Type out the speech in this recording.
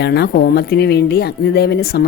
ഹോമത്തിന് വേണ്ടി അഗ്നിദേവന്.